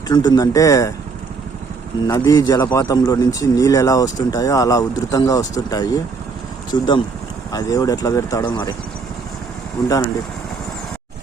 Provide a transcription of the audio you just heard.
ఎట్లుంటుందంటే నదీ జలపాతంలో నుంచి నీళ్ళు ఎలా వస్తుంటాయో అలా ఉధృతంగా వస్తుంటాయి. చూద్దాం ఆ దేవుడు ఎట్లా పెడతాడో మరి. ఉంటానండి.